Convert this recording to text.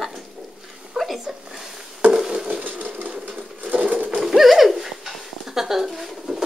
What is it? Woo!